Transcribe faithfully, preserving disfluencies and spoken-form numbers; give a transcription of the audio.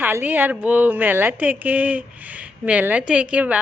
শালি আর বউ মেলা থেকে, মেলা থেকে।